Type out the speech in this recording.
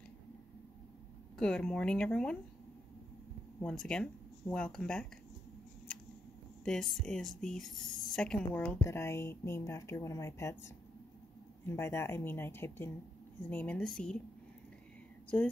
Good morning, everyone. Once again, welcome back. This is the second world that I named after one of my pets. And by that I mean I typed in his name in the seed. So this